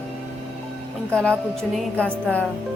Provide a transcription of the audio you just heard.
ఇంకా అలా కూర్చుని కాస్త.